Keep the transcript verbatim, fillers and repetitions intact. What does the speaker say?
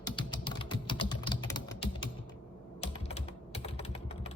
(no speech)